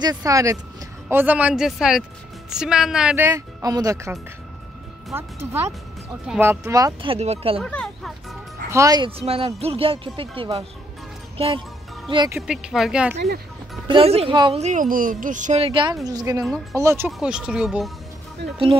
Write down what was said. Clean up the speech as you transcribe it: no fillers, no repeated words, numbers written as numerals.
Cesaret. O zaman cesaret. Çimenlerde amuda kalk. What what? Okay. What what? Hadi bakalım. Hayır çimenler. Dur gel, köpek var. Gel. Rüya köpek var, gel. Anne, Birazcık havlıyor bu. Dur şöyle gel Rüzgar Hanım. Allah çok koşturuyor bu. Bunu.